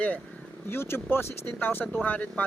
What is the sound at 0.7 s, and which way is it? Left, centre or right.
Speech, left.